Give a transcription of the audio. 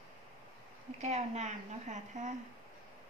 แม่ไก่เอาน้ำเนาะค่ะ ทา